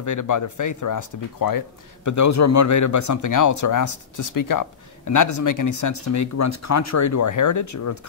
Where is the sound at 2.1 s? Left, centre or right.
Left.